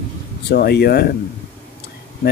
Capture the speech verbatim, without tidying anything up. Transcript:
So, ayan.